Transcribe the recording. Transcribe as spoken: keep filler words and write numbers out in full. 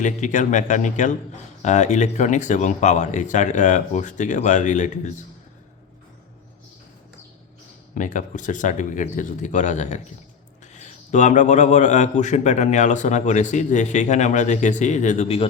Electrical, mechanical, electronics এবং পাওয়ার, এই চার কোর্স থেকে বা রিলেটেড মেকআপ কোর্সের সার্টিফিকেট দিয়ে যদি করা যায় আর কি। তো আমরা বরাবর কোশ্চেন প্যাটার্ন নিয়ে আলোচনা করেছি যে সেইখানে আমরা দেখেছি যে বিগত।